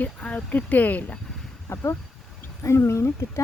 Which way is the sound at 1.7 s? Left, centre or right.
Left.